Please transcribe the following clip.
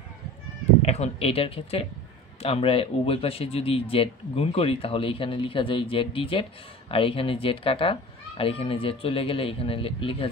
এখন এটার ক্ষেত্রে আমরা উভয় পাশে যদি জেড গুণ করি, তাহলে এখানে লেখা যায় Z D Z, R এখানে জেড কাটা, আর এখানে জেড চলে গেলে এখানে লেখা।